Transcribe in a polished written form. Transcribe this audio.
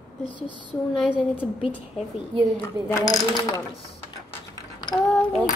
This is so nice and it's a bit heavy. Yeah, it's a bit heavy. than These ones. Oh my